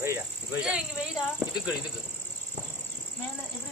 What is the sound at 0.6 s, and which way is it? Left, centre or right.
Speech, centre.